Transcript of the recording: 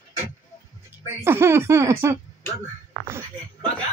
Ладно. Пока.